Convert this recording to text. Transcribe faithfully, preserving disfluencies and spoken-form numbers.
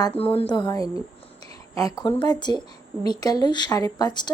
মন্দ হয়নি। এখন বাজে বিকাল ওই সাড়ে পাঁচটা।